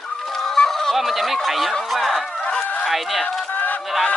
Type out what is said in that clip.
เพราะว่ามันจะไม่ไข่เยอะเพราะว่าไก่เนี่ย เวลาเรา